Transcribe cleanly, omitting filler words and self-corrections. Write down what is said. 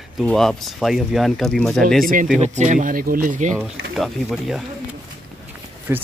तो आप सफाई अभियान का भी मज़ा ले सकते हो पूरी हमारे कॉलेज के, और काफ़ी बढ़िया। फिर।